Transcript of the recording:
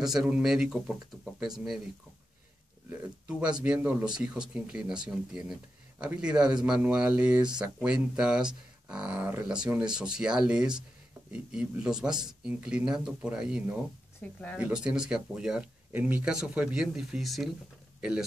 A ser un médico porque tu papá es médico. Tú vas viendo los hijos qué inclinación tienen. Habilidades manuales, a cuentas, a relaciones sociales, y los vas inclinando por ahí, ¿no? Sí, claro. Y los tienes que apoyar. En mi caso fue bien difícil el